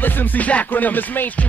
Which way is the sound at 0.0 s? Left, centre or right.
Left.